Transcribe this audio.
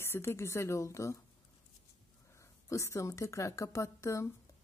İkisi de güzel oldu. Fıstığımı tekrar kapattım.